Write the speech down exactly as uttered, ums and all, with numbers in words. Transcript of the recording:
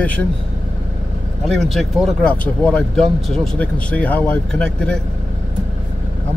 I'll even take photographs of what I've done so, so they can see how I've connected it.